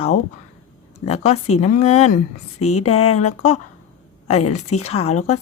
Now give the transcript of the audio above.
ว แล้วก็สีน้ำเงิน สีแดง แล้วก็ สีขาวแล้วก็